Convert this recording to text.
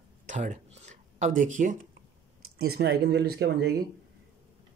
Third. अब देखिए इसमें आइगन वैल्यूज क्या बन जाएगी?